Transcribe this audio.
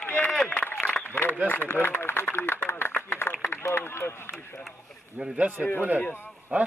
Broj 10, je li? Je li 10, Vulje? A?